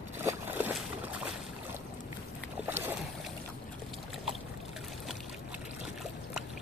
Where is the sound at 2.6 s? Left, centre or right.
Centre.